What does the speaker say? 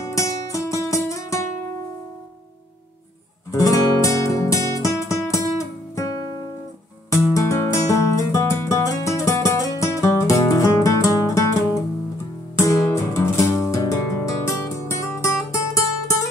(no speech)